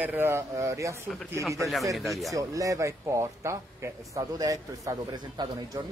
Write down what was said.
Riassuntivi del servizio Leva e Porta, che è stato detto, è stato presentato nei giorni.